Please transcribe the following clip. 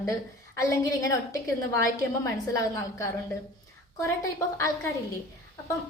അല്ലെങ്കിൽ ഇങ്ങനെ ഒറ്റയ്ക്ക് ഇരുന്ന് വായിക്കുമ്പോൾ മനസ്സിലാകുന്ന ആൾക്കാരുണ്ട്. കുറേ ടൈപ്പ് ഓഫ് ആൾക്കാരില്ലേ. അപ്പം